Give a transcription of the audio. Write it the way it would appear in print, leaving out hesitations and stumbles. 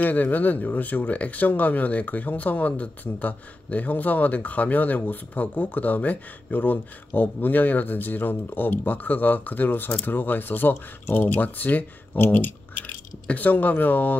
되면은 이런 식으로 액션 가면의 그 형상화된 듯한, 네, 형상화된 가면의 모습하고 그 다음에 요런 문양이라든지 이런 마크가 그대로 잘 들어가 있어서 마치 액션 가면.